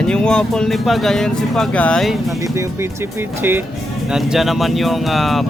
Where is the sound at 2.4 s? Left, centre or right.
Centre.